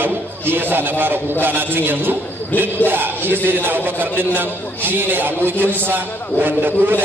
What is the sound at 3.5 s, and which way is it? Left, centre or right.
A man's voice, right.